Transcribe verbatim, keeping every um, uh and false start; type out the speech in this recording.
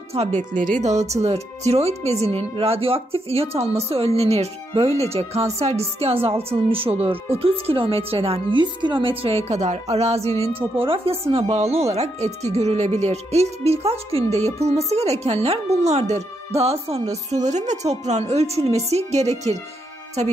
Tabletleri dağıtılır. Tiroid bezinin radyoaktif iyot alması önlenir. Böylece kanser riski azaltılmış olur. otuz kilometreden yüz kilometreye kadar arazinin topografyasına bağlı olarak etki görülebilir. İlk birkaç günde yapılması gerekenler bunlardır. Daha sonra suların ve toprağın ölçülmesi gerekir. Tabii.